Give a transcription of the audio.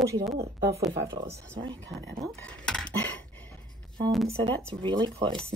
$40, $45, sorry, I can't add up. So that's really close.